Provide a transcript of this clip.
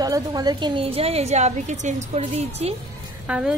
চলো তোমাদেরকে নিয়ে যাই। এই যে আবিকে চেঞ্জ করে দিয়েছি, আমিও।